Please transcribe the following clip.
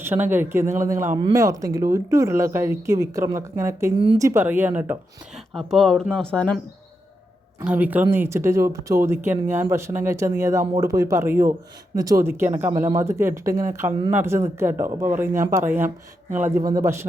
ഭക്ഷണം കഴിക്കുക, നിങ്ങളെ അമ്മ ഓർത്തെങ്കിലും ഒരു ഉരുള കഴിക്കുക വിക്രം എന്നൊക്കെ ഇങ്ങനെ കെഞ്ചി പറയുകയാണ് കേട്ടോ. അപ്പോൾ അവിടുന്ന് അവസാനം വിക്രം നീച്ചിട്ട് ചോദിക്കുകയാണ്, ഞാൻ ഭക്ഷണം കഴിച്ചാൽ നീ അത് അമ്മോട് പോയി പറയുമോ എന്ന് ചോദിക്കുകയാണ്. കമലമ്മ അത് കേട്ടിട്ട് ഇങ്ങനെ കണ്ണടച്ച് നിൽക്കുക കേട്ടോ. അപ്പോൾ പറയും, ഞാൻ പറയാം, നിങ്ങളാദ്യം വന്ന് ഭക്ഷണം.